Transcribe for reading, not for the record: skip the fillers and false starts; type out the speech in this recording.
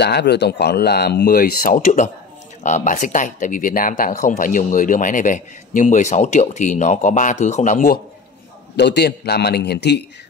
Giá rơi tầm khoảng là 16 triệu đồng. Bản xách tay, tại vì Việt Nam ta cũng không phải nhiều người đưa máy này về. Nhưng 16 triệu thì nó có 3 thứ không đáng mua. Đầu tiên là màn hình hiển thị.